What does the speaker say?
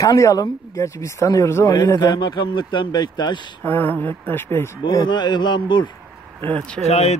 Tanıyalım. Gerçi biz tanıyoruz ama yine de. Kaymakamlıktan Bektaş. Ha, Bektaş Bey. Buna Ihlamur Evet, çayı.